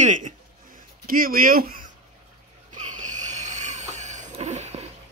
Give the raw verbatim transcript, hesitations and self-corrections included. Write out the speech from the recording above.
Get it. Get it, Leo.